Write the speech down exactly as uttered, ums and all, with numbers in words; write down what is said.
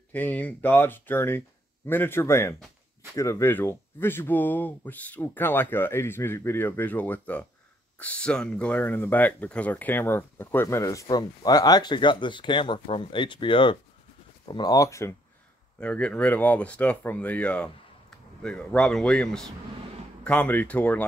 Teen Dodge Journey miniature van. Let's get a visual. Visual, which is kind of like a eighties music video visual with the sun glaring in the back because our camera equipment is from, I actually got this camera from H B O, from an auction. They were getting rid of all the stuff from the, uh, the Robin Williams comedy tour.